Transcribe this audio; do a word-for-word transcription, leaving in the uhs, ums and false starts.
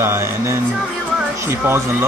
And then she falls in love.